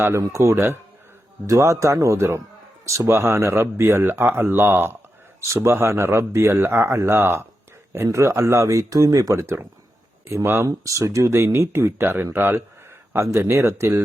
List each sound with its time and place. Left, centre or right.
0.0 s speech: right
8.6 s speech: right
9.3 s speech: right
10.7 s speech: right
11.3 s speech: right